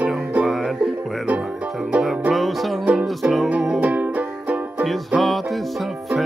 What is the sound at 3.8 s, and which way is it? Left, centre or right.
Music, right.